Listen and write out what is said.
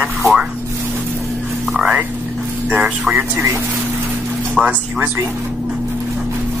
And 4. All right, there's for your TV plus USB.